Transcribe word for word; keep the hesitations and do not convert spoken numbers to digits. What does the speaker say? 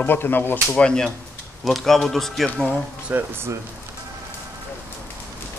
Роботи на влаштування лотка водоскидного, це з.